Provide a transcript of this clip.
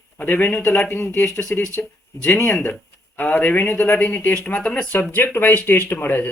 Revenue તલાટીની test series છે, જેની અંદર રેવન્યુ તલાટીની ટેસ્ટમાં તમને subject wise test મળે છે.